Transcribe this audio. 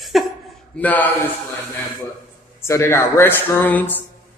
Nah, I'm just playing, man. But so they got restrooms.